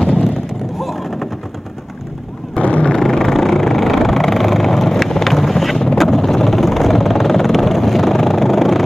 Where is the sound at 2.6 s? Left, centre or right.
Left.